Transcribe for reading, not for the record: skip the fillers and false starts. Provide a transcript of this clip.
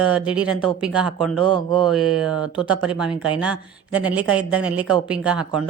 ದಿಢೀರಂತ ಉಪ್ಪಿನಕಾಯಿ ಹಾಕ್ಕೊಂಡು ತೋತಾಪುರಿ ಮಾವಿನಕಾಯಿನ, ಇಲ್ಲ ನೆಲ್ಲಿಕಾಯಿ ಇದ್ದಾಗ ನೆಲ್ಲಿಕಾಯಿ ಉಪ್ಪಿನಕಾಯಿ ಹಾಕ್ಕೊಂಡು.